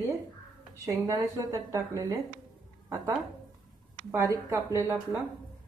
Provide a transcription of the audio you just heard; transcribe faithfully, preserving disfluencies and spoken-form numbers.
शेंगदाणे सुद्धा त्यात टाकलेले आहेत. आता बारीक कापलेला आपला.